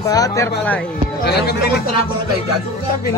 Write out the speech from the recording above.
Butterfly. Talagang dragonfly dyan.